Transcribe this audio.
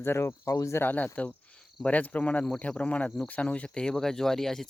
जर पाऊस जर आला तर बऱ्याच प्रमाणात, मोठ्या प्रमाणात नुकसान होऊ शकते. हे बघा, ज्वारी अशी.